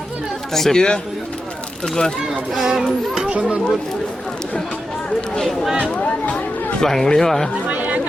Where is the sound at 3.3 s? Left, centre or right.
Right.